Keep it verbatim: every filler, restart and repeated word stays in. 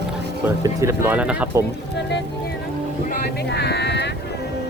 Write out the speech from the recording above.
เปิดเป็นที่เรียบร้อยแล้วนะครับผม ลอยไหมคะ